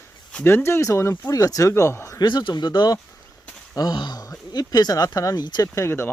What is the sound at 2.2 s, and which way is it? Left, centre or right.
Speech, left.